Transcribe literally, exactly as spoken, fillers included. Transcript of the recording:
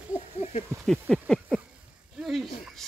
Jesus.